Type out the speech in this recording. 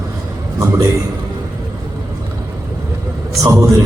നമ്മുടെ സഹോദരൻ.